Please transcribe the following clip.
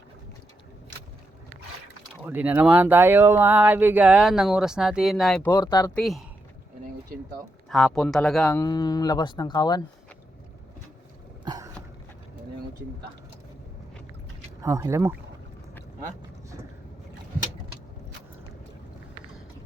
Huli na naman tayo mga kaibigan. Ang oras natin ay 4:30. Yan yung 80 oh. Hapon talaga ang labas ng kawan. Yan yung 80. Oh, ilan mo? Ha?